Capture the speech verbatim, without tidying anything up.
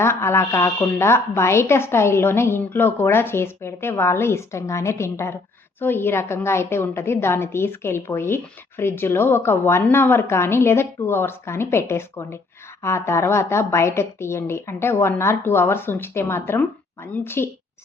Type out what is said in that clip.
అలా కాకుండా బయట స్టైల్లోనే ఇంట్లో కూడా చేసి పెడితే వాళ్ళు ఇష్టంగానే తింటారు. సో ఈ రకంగా అయితే ఉంటుంది. దాన్ని తీసుకెళ్ళిపోయి ఫ్రిడ్జ్లో ఒక వన్ అవర్ కానీ లేదా టూ అవర్స్ కానీ పెట్టేసుకోండి. ఆ తర్వాత బయటకు తీయండి. అంటే one or two hours ఉంచితే మాత్రం మంచి.